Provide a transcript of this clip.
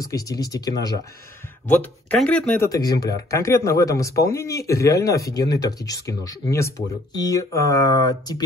Стилистики ножа. Вот конкретно этот экземпляр, конкретно в этом исполнении реально офигенный тактический нож, не спорю. И теперь.